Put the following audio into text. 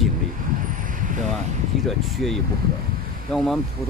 引力，对吧？一者缺一不可。像我们普通。